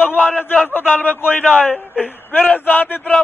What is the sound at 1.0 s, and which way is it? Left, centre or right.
Speech, left.